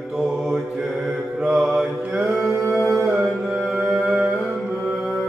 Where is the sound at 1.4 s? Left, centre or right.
Centre.